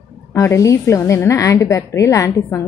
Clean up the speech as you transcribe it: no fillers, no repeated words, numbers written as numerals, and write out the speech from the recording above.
அதோட லீஃபில் வந்து என்னென்னா ஆன்டிபாக்டீரியல், ஆன்டிஃபங்கல்.